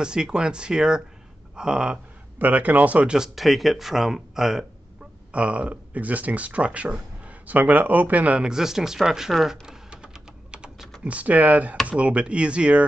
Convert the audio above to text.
Sequence here, but I can also just take it from a existing structure. So I'm going to open an existing structure instead. It's a little bit easier.